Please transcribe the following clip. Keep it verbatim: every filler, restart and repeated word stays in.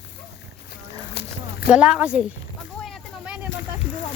Gala kasi. Pag uwi natin mamaya, hindi naman tayo siguro.